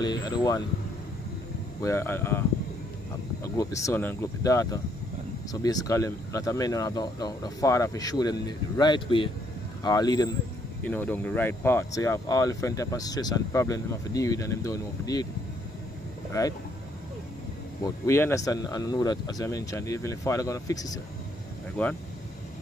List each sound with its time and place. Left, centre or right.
0.0 s speech: centre
1.8 s speech: centre
3.5 s speech: centre
16.3 s speech: centre
17.8 s speech: centre